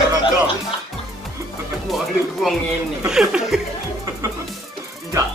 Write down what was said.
Boleh buang ini. Enggak.